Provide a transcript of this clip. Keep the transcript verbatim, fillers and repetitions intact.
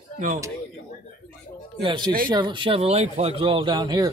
No. Yeah, see, Chevrolet plugs are all down here.